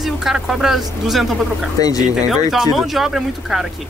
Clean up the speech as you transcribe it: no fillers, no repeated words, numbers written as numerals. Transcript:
E o cara cobra 200 pra trocar. Entendi, é invertido. Então a mão de obra é muito cara aqui.